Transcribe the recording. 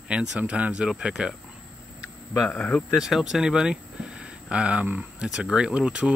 And sometimes it'll pick up. But I hope this helps anybody. It's a great little tool.